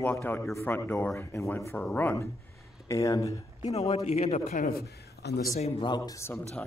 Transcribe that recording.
Walked out your front door and went for a run. And you know what? You end up kind of on the same route sometimes.